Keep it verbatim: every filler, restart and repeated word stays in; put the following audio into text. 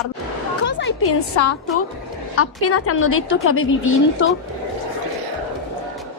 Cosa hai pensato appena ti hanno detto che avevi vinto?